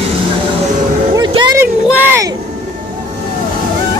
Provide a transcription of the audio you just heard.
We're getting wet!